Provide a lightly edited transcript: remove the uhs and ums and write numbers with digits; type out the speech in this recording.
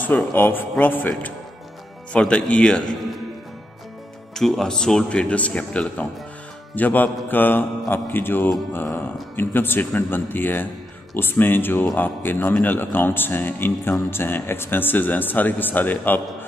Of profit for the year to a sole trader's capital account. जब आपकी जो income statement बनती है, उसमें जो आपके नॉमिनल अकाउंट्स हैं, इनकम्स हैं, एक्सपेंसेस हैं, सारे के सारे आप।